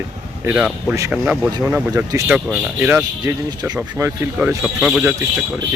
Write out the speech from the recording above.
এরা পরিষ্কার না, বোঝেও না, বোঝার চেষ্টা করে না। এরা যে জিনিসটা সবসময় ফিল করে, সবসময় বোঝার চেষ্টা করে।